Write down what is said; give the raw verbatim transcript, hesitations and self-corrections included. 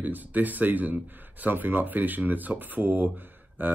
This season, something like finishing in the top four.